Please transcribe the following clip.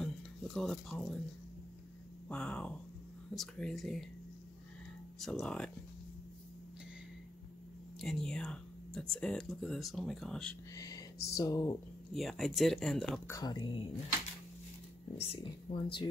Look at all the pollen. Wow, that's crazy. It's a lot. And yeah, that's it. Look at this. Oh my gosh. So yeah, I did end up cutting. Let me see. 1, 2,